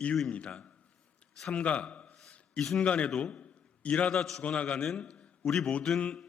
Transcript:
이유입니다. 삼가 이 순간에도 일하다 죽어나가는 우리 모든